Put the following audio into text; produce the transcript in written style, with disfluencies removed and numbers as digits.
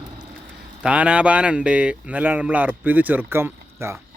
താനാബാനുണ്ട്. ഇന്നലെ നമ്മൾ അർപ്പിത് ചെറുക്കം ഇതാ.